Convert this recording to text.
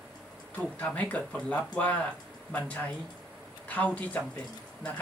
ถูกทำให้เกิดผลลัพธ์ว่ามันใช้ เท่าที่จำเป็นนะ